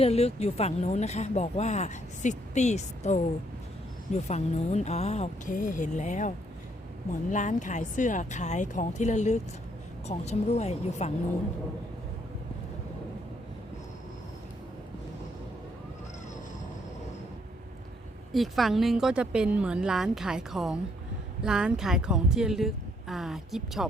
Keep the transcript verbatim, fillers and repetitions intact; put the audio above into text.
ระลึกอยู่ฝั่งโน้นนะคะ บอกว่า City Store อยู่ฝั่งโน้นอ๋อโอเค เห็นแล้ว เหมือนร้านขายเสื้อขายของที่ระลึกของชำร่วยอยู่ฝั่งโน้น อีกฝั่งหนึ่งก็จะเป็นเหมือนร้านขายของ ร้านขายของที่ระลึกอ่า gift shop.